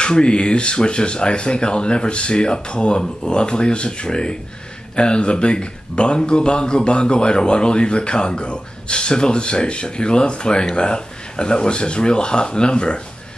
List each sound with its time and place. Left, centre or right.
0.0 s speech: left